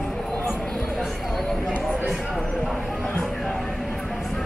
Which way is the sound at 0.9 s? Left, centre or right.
Centre.